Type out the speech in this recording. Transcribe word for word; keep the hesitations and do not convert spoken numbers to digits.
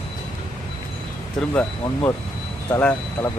திரும்ப one more தலை தளபதி.